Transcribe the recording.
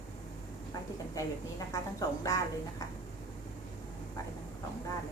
ป้ายที่กรรไกรแบบนี้นะคะ ทั้งสองด้านเลยนะคะ ป้ายทั้งสองด้านเลย